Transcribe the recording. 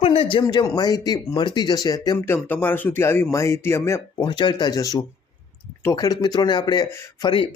આપણને જેમ જેમ માહિતી મળતી જશે તેમ તેમ તમારા સુધી આવી માહિતી અમે પહોંચાડતા જશું. તો ખેડૂત મિત્રોને આપણે ફરી.